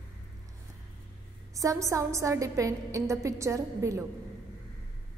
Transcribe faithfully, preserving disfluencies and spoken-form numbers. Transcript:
Some sounds are depicted in the picture below.